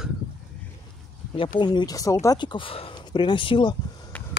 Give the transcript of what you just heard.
Я помню, этих солдатиков приносила.